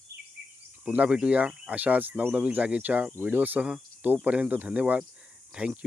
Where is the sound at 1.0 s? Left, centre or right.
Right.